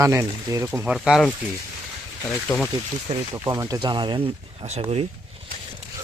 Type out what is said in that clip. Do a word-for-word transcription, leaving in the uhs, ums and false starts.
জানেন যে এরকম হওয়ার কারণ কি, তারা একটু আমাকে বিস্তারিত কমেন্টে জানাবেন আশা করি।